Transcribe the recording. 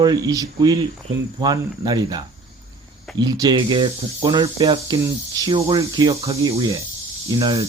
29일 공포한 날이다. 일제에게 국권을 빼앗긴 치욕을 기억하기 위해 이날